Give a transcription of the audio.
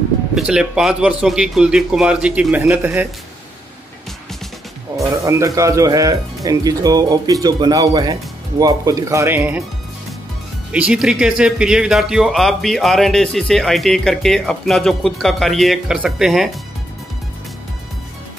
पिछले 5 वर्षों की कुलदीप कुमार जी की मेहनत है और अंदर का जो है इनकी जो ऑफिस जो बना हुआ है वो आपको दिखा रहे हैं। इसी तरीके से प्रिय विद्यार्थियों, आप भी R&AC से ITI करके अपना जो खुद का कार्य कर सकते हैं।